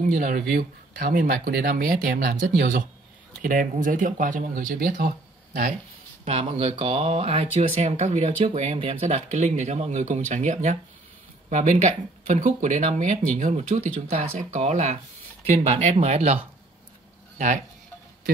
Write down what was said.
Cũng như là review tháo miền mạch của D50S thì em làm rất nhiều rồi. Thì đây em cũng giới thiệu qua cho mọi người cho biết thôi. Đấy. Và mọi người có ai chưa xem các video trước của em thì em sẽ đặt cái link để cho mọi người cùng trải nghiệm nhé. Và bên cạnh phân khúc của D50S nhỉnh hơn một chút thì chúng ta sẽ có là phiên bản SMSL. Đấy.